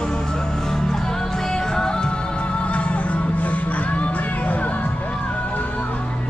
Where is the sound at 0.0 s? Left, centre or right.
Centre; by 5.9 s left.